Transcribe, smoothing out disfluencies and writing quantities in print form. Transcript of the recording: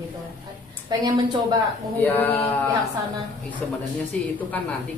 Gitu. Pengen mencoba menghubungi pihak sana. Sebenarnya sih itu kan nanti.